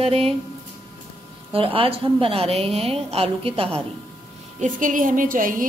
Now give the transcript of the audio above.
करें। और आज हम बना रहे हैं आलू की तहारी। इसके लिए हमें चाहिए।